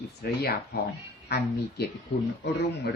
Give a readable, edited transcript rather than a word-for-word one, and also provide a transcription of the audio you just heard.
อิสริยาภรณ์อันมีเกียรติคุณรุ่ง